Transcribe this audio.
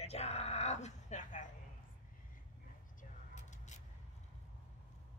Good job. Nice. Nice job.